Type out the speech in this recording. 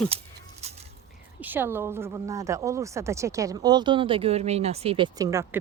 İnşallah olur bunlar da. Olursa da çekerim. Olduğunu da görmeyi nasip etsin Rabbim.